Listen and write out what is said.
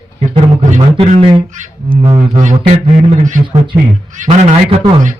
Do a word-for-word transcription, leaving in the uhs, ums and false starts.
ఇద్దరు ముగ్గురు మంత్రుల్ని మ్, ఒకే దీని మీదకి తీసుకొచ్చి మన నాయకత్వం.